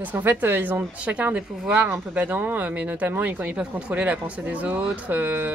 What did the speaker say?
Parce qu'en fait, ils ont chacun des pouvoirs un peu badants, mais notamment ils peuvent contrôler la pensée des autres.